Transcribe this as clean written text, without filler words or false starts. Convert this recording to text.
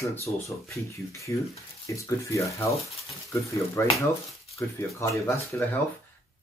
Excellent source of PQQ. It's good for your health, good for your brain health, good for your cardiovascular health.